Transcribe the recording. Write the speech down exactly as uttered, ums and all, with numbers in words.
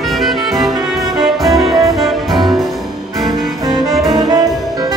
(no speech)